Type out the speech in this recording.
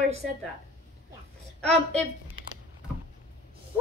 Already said that. Yeah. If.